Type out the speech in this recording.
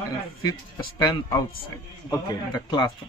And sit, stand outside the classroom.